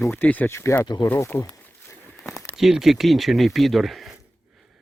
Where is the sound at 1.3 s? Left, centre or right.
Left.